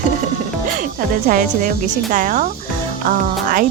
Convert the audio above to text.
다들 잘 지내고 계신가요?